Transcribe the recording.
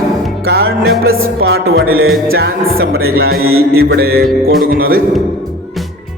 കാരുണ്യ plus part 1-ലെ chance നമ്പറുകളായി ഇവിടെ കൊടുക്കുന്നത്.